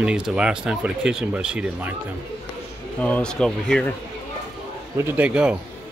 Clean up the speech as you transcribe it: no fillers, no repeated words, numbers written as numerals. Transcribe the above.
These the last time for the kitchen, but she didn't like them. Oh, let's go over here. Where did they go?